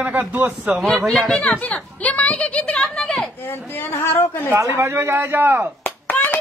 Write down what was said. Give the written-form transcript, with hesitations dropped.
का दोस्त हमर भैया के दोस्त। ले माई के गीत गाब ना गे। तेहन हारो के नहीं। ताली बजबै जाय जाओ। ताली।